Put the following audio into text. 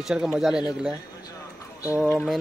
Nature का मज़ा लेने के लिए। तो मैंने।